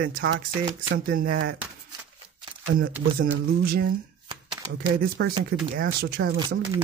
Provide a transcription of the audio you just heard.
Toxic, something that was an illusion. Okay, this person could be astral traveling. Some of you